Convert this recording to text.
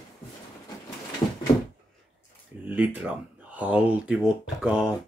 Litra haltivotkaa.